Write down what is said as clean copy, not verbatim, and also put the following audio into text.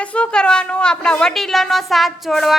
શું કરવાનું? આપણા વડીલોનો સાથ છોડવાનો.